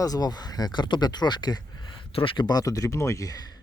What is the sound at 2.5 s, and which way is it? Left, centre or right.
Speech, left.